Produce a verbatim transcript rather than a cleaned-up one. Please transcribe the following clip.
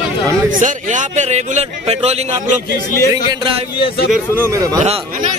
Sir, यहाँ पे regular patrolling आप लोग drink and drive. इधर सुनो मेरा बात। हाँ।